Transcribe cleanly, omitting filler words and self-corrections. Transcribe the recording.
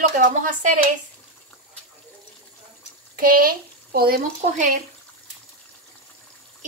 Lo que vamos a hacer es que podemos coger.